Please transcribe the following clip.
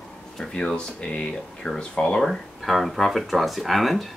Reveals a Kiora's Follower. Power and Profit draws the island.